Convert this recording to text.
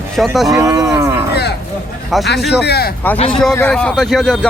87,000। হাসিল সহকারে 87,000।